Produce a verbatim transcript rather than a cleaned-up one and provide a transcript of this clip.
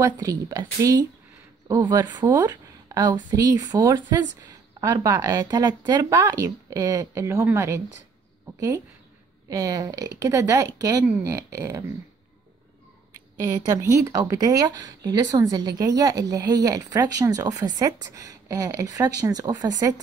تلاتة، يبقى three over four أو three fourths، أربع آه، تلات أرباع، يبقى آه، اللي هم red. Okay، آه، كده ده كان آم، آه، تمهيد أو بداية للل lessons اللي جاية، اللي هي ال fractions of a set. ال fractions of a set.